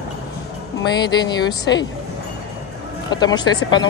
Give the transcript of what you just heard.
Made in USA. Потому что если бы оно